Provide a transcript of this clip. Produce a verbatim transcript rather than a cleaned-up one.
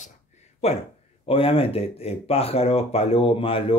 Bueno, obviamente, eh, pájaros, palomas,